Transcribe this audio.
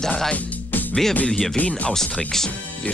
Da rein. Wer will hier wen austricksen?